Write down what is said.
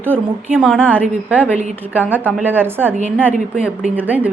ஒரு முக்கியமான அறிவிப்பை வெளியிட்டிருக்காங்க தமிழக அரசு. அது என்ன அறிவிப்பு அப்படிங்கிறத இந்த